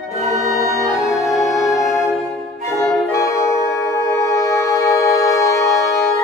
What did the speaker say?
(no speech)